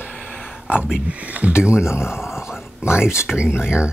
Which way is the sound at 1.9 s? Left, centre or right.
Left.